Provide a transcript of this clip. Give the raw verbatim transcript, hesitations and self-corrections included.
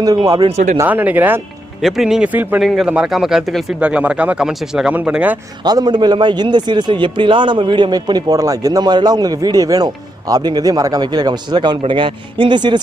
இருந்திருக்கும் அப்படின்னு சொல்லிட்டு நான் நினைக்கிறேன். எப்படி நீங்கள் ஃபீல் பண்ணுங்கிறத மறக்காம கருத்துக்கள் ஃபீட்பேக்கில் மறக்காம கமெண்ட் செக்ஷனில் கமெண்ட் பண்ணுங்க. அது மட்டும் இல்லாமல் இந்த சீரிஸில் எப்படிலாம் நம்ம வீடியோ மேக் பண்ணி போடலாம், எந்த மாதிரிலாம் உங்களுக்கு வீடியோ வேணும் அப்படிங்கிறதையும் மறக்காம கீழே கமெண்ட் செக்ஷனில் கமெண்ட் பண்ணுங்க. இந்த சீரிஸ்.